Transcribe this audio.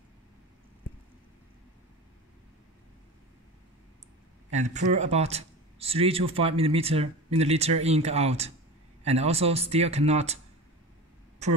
And pour about 3 to 5 milliliter ink out, and also still cannot pour.